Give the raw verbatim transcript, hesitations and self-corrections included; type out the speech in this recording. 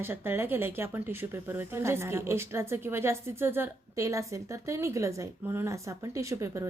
अशा तळल्या गेल्या की आपण टिश्यू पेपरवरती, म्हणजेच की एक्स्ट्राचं किंवा जास्तीचं जर तेल असेल तर ते निघलं जाईल, म्हणून असं आपण टिश्यू पेपरवर.